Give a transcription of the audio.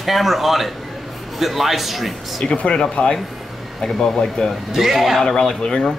Camera on it that live streams. You can put it up high, like above like the door, not around like the living room.